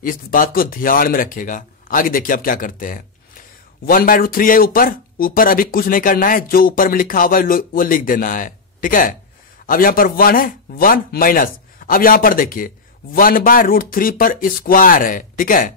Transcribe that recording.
इस बात को ध्यान में रखिएगा। आगे देखिए आप क्या करते हैं, 1/√3 है ऊपर, ऊपर अभी कुछ नहीं करना है, जो ऊपर में लिखा हुआ है वो लिख देना है, ठीक है। अब यहाँ पर 1 है, 1 माइनस, अब यहाँ पर देखिए 1/√3 पर स्क्वायर है, ठीक है।